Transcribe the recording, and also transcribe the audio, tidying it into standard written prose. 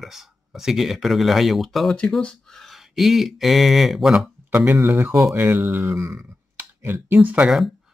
Así que espero que les haya gustado, chicos. Y bueno, también les dejo el Instagram.